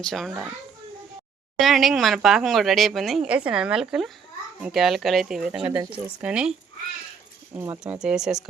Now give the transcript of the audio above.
కొంచెం ఉండాలి. అండి, ఇంక మన పాకం కూడా రెడీ అయిపోయింది. వేసాను మెలకలు. ఇంకా యాలకలు అయితే ఈ విధంగా దంచేసుకొని మొత్తం అయితే వేసేసుకో.